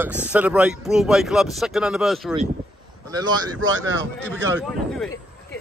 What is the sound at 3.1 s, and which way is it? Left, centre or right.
Speech, centre.